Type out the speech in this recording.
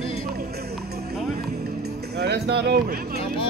No, that's not over.